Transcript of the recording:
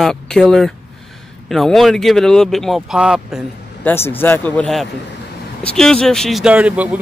Out killer. You know, I wanted to give it a little bit more pop, and that's exactly what happened. Excuse her if she's dirty, but we're